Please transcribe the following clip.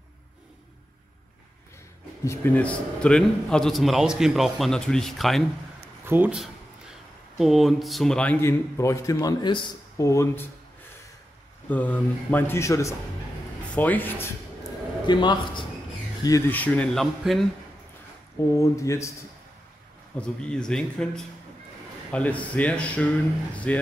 Ich bin jetzt drin, also zum Rausgehen braucht man natürlich keinen Code und zum Reingehen bräuchte man es. Und mein T-Shirt ist feucht gemacht, hier die schönen Lampen und jetzt, also wie ihr sehen könnt, alles sehr schön, sehr